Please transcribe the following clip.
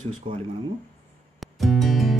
చూసుకోవాలి మనము.